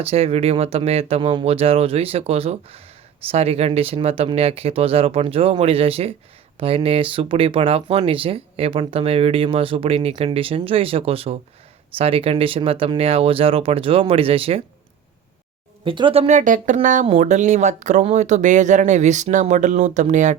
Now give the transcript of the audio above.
છે. વિડીયોમાં તમે તમામ ઓજારો જોઈ શકો છો. સારી કન્ડિશનમાં તમને આ ખેત ઓજારો પણ જોવા મળી જશે. ભાઈને સુપડી પણ આપવાની છે, એ પણ તમે વિડીયોમાં સુપડીની કન્ડિશન જોઈ શકો છો. સારી કન્ડિશનમાં તમને આ ઓજારો પણ જોવા મળી જશે. મિત્રો, તમને આ ટ્રેક્ટરના મોડલની વાત કરવામાં આવે તો 2020ના મોડલનું તમને આ.